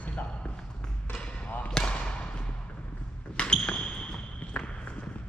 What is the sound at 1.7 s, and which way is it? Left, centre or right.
Basketball bounce, left.